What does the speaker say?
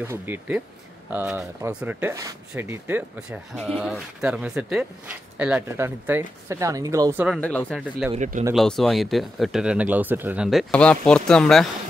ഹുഡിയിട്ട്, trouser ഇട്ട്, ഷെഡിയിട്ട്, പക്ഷേ thermals ഇട്ട് എല്ലാം ഇട്ടിട്ടാണ് ഇത്രയും സെറ്റാണ്. ഇനി ഗ്ലൗസ് കൂടെ ഉണ്ട്. ഗ്ലൗസ് ഇട്ടിട്ടില്ല, അവർ ഇട്ടിട്ടുണ്ട്. ഗ്ലൗസ് വാങ്ങിയിട്ട് ഇട്ടിട്ടുണ്ട്, ഗ്ലൗസ് ഇട്ടിട്ടുണ്ട്. അപ്പോൾ പുറത്ത് നമ്മുടെ